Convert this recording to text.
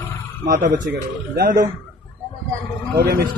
माथा बच्ची करेगा, जाने दो। हो गया।